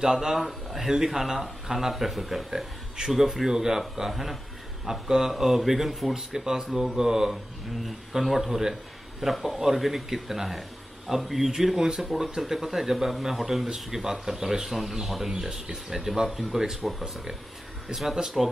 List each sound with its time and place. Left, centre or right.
0.0 s a man's voice: centre
7.8 s speech: centre